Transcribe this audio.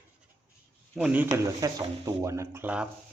งวดนี้จะเหลือแค่2ตัวนะครับ